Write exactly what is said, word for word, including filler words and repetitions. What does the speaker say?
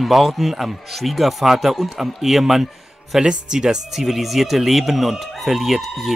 Morden am Schwiegervater und am Ehemann verlässt sie das zivilisierte Leben und verliert